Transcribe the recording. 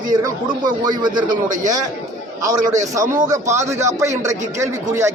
குடும்ப ஓய்வூதியர்களுடைய அவர்களுடைய சமூக பாதுகாப்பை இன்றைக்கு கேள்விக்குறியாக்கி.